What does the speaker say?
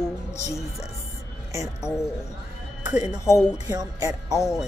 Jesus at all. Couldn't hold him at all.